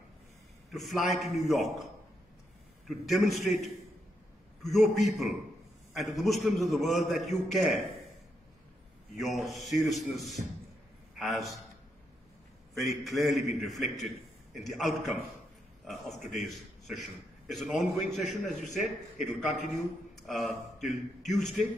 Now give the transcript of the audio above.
To fly to New York to demonstrate to your people and to the Muslims of the world that you care. Your seriousness has very clearly been reflected in the outcome of today's session. It's an ongoing session, as you said. It will continue till Tuesday.